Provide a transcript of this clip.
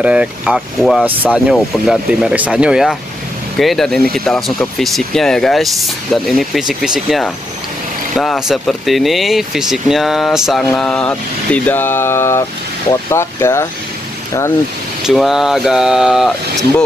Merek Aqua Sanyo, pengganti merek Sanyo ya. Oke, dan ini kita langsung ke fisiknya ya guys. Dan ini fisik-fisiknya. Nah, seperti ini fisiknya sangat tidak kotak ya, dan cuma agak cembung.